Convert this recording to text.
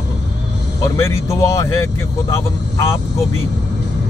और मेरी दुआ है कि खुदावंद आपको भी।